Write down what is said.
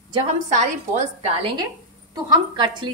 जब हम सारे बॉल्स डालेंगे तो हम करछली।